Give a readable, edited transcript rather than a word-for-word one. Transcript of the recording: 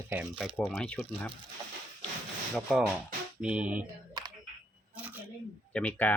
แถมไขควงมาให้ชุดนะครับ แล้วก็ จะมีกา